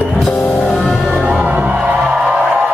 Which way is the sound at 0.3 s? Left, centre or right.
Left.